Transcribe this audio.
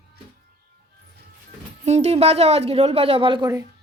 তুমি বাজাও আজকে, ঢোল বাজাও ভালো করে।